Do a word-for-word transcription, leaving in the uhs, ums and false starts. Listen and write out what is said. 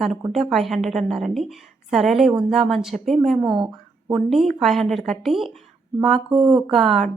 కనుక్కుంటే five hundred అన్నారండి. సరేలే ఉందామని చెప్పి మేము ఉండి ఫైవ్ హండ్రెడ్ కట్టి మాకు ఒక.